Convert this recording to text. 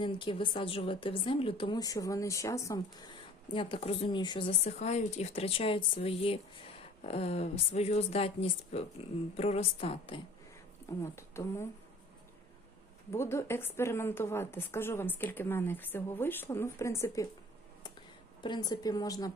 Висаджувати в землю, тому що вони з часом, я так розумію, що засихають і втрачають свою здатність проростати. От, тому буду експериментувати. Скажу вам, скільки в мене їх всього вийшло. Ну, в принципі, можна.